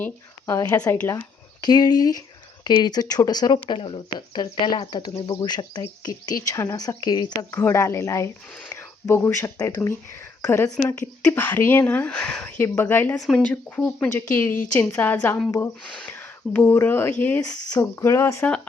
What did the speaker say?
ह्या साईडला केळीचं छोटंसं रोपटं लावलं होतं, तर त्याला आता तुम्ही बघू शकताय किती छान असा केळीचा घड आलेला आहे. बघू शकताय तुम्ही, खरंच ना किती भारी आहे ना हे बघायलाच. म्हणजे खूप म्हणजे केळी, चिंचा, जांब, बोरं हे सगळं असं.